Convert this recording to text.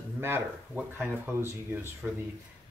Matter what kind of hose you use for the